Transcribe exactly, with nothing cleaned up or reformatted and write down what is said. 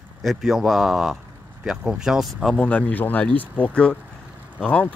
Et puis on va faire confiance à mon ami journaliste pour que rentre.